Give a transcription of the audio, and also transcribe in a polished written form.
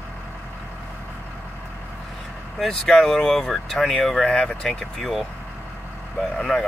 It's got a little over, tiny over half a tank of fuel, but I'm not.